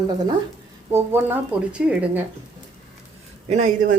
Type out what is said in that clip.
பண்ணுறதுன்னா ஒவ்வொன்றா பொரித்து எடுங்க. ஏன்னா இது.